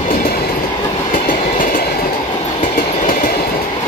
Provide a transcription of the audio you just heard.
(no speech)